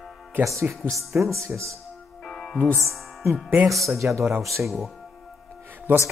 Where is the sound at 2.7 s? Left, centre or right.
Right.